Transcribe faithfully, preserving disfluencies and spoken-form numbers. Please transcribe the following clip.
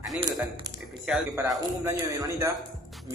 Anécdota en especial que para un cumpleaños de mi hermanita,